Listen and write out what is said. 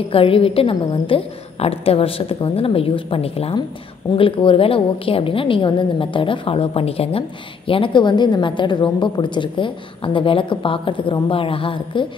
கழுவிட்டு நம்ம வந்து அடுத்த வருஷத்துக்கு வந்து நம்ம யூஸ் பண்ணிக்கலாம். உங்களுக்கு ஒரு வேளை ஓகே அப்படின்னா நீங்கள் வந்து இந்த மெத்தடை ஃபாலோ பண்ணிக்கோங்க. எனக்கு வந்து இந்த மெத்தடு ரொம்ப பிடிச்சிருக்கு. அந்த விளக்கு பார்க்குறதுக்கு ரொம்ப அழகாக இருக்குது.